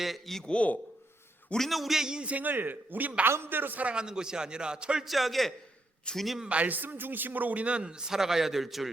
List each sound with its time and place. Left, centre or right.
0.0 s a man's voice: centre
0.4 s speech: left
1.5 s a man's voice: centre
2.0 s a man's voice: right
2.3 s a man's voice: right
3.2 s speech: right
3.9 s a man's voice: centre
5.0 s a man's voice: centre
6.1 s speech: left
6.5 s a man's voice: right
7.8 s a man's voice: centre